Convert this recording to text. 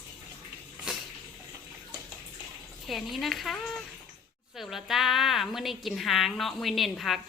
แค่นี้นะคะ เสิร์ฟแล้วจ้า มื้อนี้กินหางเนาะ มื้อเน้นผัก